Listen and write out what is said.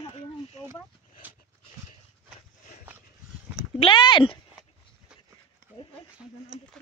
Glenn!